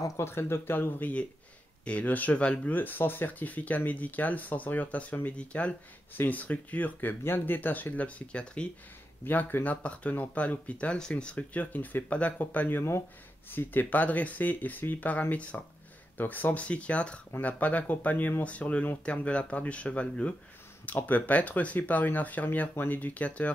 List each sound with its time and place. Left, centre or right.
0.2 s speech: left
1.9 s speech: left
2.4 s speech: left
2.7 s speech: left
6.1 s speech: left
9.2 s speech: left
11.0 s speech: centre
11.5 s speech: left
13.5 s speech: left
16.6 s speech: left
20.8 s speech: left